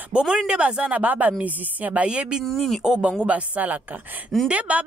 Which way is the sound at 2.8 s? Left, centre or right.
Centre.